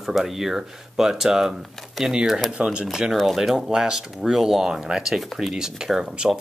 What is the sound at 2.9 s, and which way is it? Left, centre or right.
Speech, centre.